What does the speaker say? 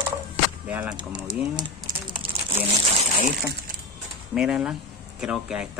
Véanla cómo viene. Viene empacadita. Mírenla. Creo que a esta